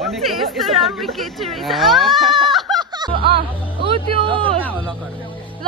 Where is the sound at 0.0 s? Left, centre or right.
Centre.